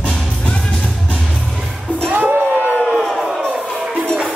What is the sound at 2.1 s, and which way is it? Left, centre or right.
Music, right.